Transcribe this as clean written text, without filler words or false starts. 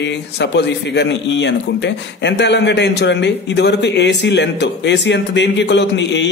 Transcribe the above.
Suppose ఈ figure ని ఈ అనుకుంటే ఎంత ఎలాంగేట్ అయింది చూడండి. ఇది వరకు AC length, AC ఎంత దేనికి ఈక్వల్ అవుతుంది?